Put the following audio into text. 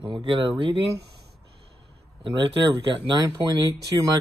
And we'll get our reading. And right there, we got 9.82